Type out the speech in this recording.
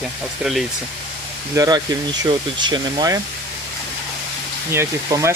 Австралійці. Для раків нічого тут ще немає. Ніяких помешкань.